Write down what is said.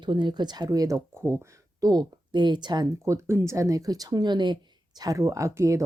돈을 그 자루에 넣고 또 네 잔 곧 은잔을 그 청년의 자루 아귀에.